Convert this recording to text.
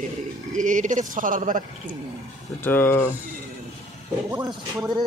এটা সর্বাক্ষী। এটা। ওখানে।